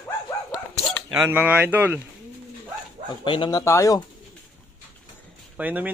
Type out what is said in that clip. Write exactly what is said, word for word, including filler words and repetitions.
Yan mga idol. Magpainom na tayo. Painumin.